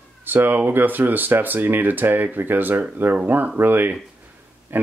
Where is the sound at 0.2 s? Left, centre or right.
Right.